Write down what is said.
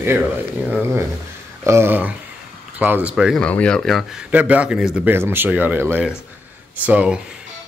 Air, like, you know what I'm saying? Closet space, you know, yeah. That balcony is the best. I'm gonna show y'all that last. So.